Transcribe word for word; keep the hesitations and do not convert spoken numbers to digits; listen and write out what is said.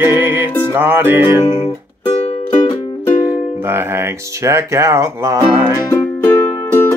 Gates, not in the Hanks checkout line.